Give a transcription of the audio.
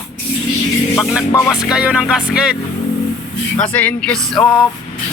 Pag nagbawas kayo ng gasket, kasi in case of